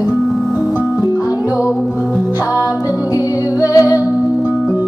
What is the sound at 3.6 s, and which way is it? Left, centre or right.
Music, left.